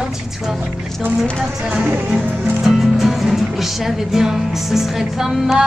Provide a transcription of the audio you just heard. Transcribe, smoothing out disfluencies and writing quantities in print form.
Toi dans mon cartable. Et je savais bien que ce serait pas mal.